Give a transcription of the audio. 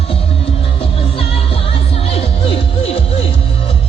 ซ้ายขวาซ้ายเฮ้ยเฮ้ยเฮ้ย